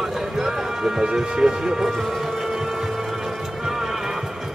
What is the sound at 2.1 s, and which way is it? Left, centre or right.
Music, centre.